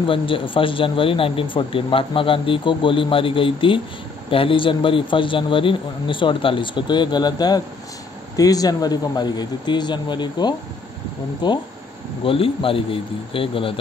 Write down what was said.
1 January 1948। Mahatma Gandhi को गोली मारी गई थी 1 जनवरी 1948 को, तो ये गलत है। 30 जनवरी को मारी गई थी, 30 जनवरी को उनको गोली मारी गई थी, तो ये गलत है।